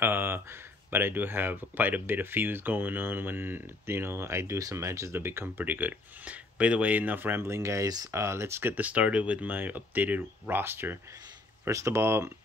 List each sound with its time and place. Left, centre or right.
0.0 s speech: centre